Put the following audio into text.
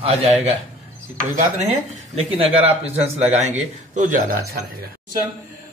आ जाएगा, ऐसी कोई बात नहीं है, लेकिन अगर आप एसेंस लगाएंगे तो ज्यादा अच्छा रहेगा।